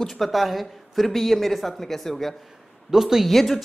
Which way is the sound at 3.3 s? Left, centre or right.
Centre.